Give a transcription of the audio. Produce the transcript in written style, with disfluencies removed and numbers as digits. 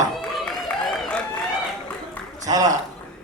చాలా.